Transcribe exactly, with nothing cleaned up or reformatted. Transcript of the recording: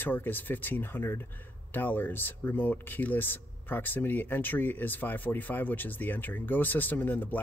Torque is fifteen hundred dollars. Remote keyless proximity entry is five forty-five dollars, which is the enter and go system, and then the black